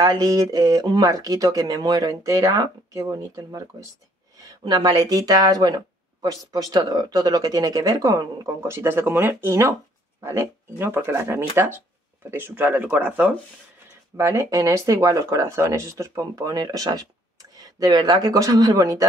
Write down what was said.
Alit, un marquito que me muero entera. Qué bonito el marco este. Unas maletitas, bueno, pues todo lo que tiene que ver con cositas de comunión. Y no, ¿vale? Y no, porque las ramitas, podéis usar el corazón, ¿vale? En este igual los corazones, estos pompones, o sea, de verdad qué cosa más bonita.